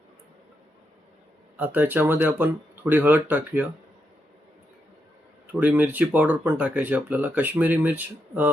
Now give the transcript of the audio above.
आता याच्यामध्ये आपण थोडी हळद टाकूया, थोडी मिरची पावडर पण टाकायची आपल्याला. काश्मीरी मिर्च.